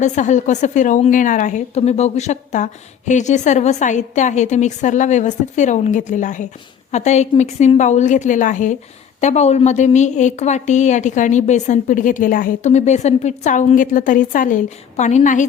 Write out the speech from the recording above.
थोडंसं हलकंसं फिरवून घेणार आहे. तुम्ही बघू शकता, हे जे सर्व साहित्य आहे ते मिक्सरला व्यवस्थित फिरवून घेतलेलं आहे. आता एक मिक्सिंग बाउल घेतलेला आहे. त्या बाउलमध्ये मी एक वाटी या ठिकाणी बेसन पीठ घेतलेलं आहे. तुम्ही बेसन पीठ चाळून घेतलं तरी चालेल, पाणी नाही.